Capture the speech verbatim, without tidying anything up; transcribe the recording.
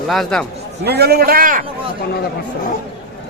Last দাম? নিয়ে গেল বেটা। ছাপ্পান্ন হাজার পাঁচশো।